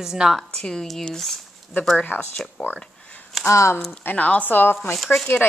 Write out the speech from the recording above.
Not to use the birdhouse chipboard. And also off my Cricut,